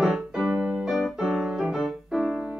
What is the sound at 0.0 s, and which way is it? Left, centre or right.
Music, centre.